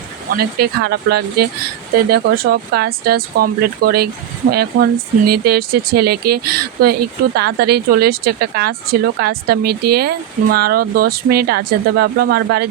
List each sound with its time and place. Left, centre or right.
0.3 s speech: right